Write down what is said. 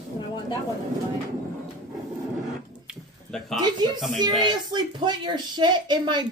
I want that one as mine. The cocks Did you are coming back. seriously put your shit in my